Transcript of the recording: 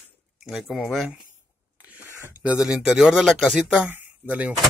Ahí como ven. Desde el interior de la casita de la infancia.